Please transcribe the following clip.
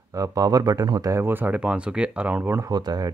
Power button होता है वो 550 के अराउंड बाउंड होता है।